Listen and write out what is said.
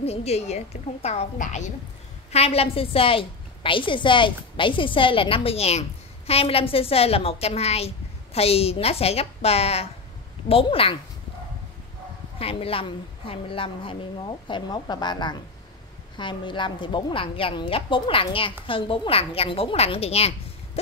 Hiển vi vậy, kính không to không đại vậy đó. 25cc, 7cc, 7cc là 50.000, 25cc là 120, thì nó sẽ gấp 4 lần. 25, 25, 21, 21 là 3 lần, 25 thì 4 lần, gần gấp 4 lần nha, hơn 4 lần, gần 4 lần thì nha.